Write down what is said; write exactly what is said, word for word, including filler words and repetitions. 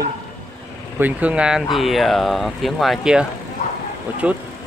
Huỳnh Khương An thì ở phía ngoài kia một chút.